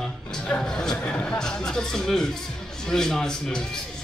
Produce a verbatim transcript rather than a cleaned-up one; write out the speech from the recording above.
He's got some moves, really nice moves.